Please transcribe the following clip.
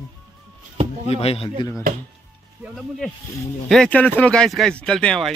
ये भाई हल्दी लगा रहे हैं। ए चलो चलो गाइस गाइस चलते हैं भाई।